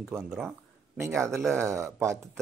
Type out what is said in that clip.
வந்துடும். நீங்கள் அதில் பார்த்து.